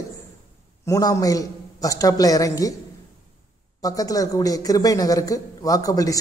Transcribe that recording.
3ஆம் mile bus ஸ்டாப்பில் இறங்கி பக்கத்தில் இருக்கக்கூடிய கிருபை நகருக்கு வாக்கபிள்.